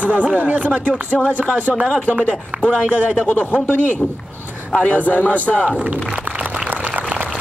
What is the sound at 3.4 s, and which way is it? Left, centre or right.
Speech, left.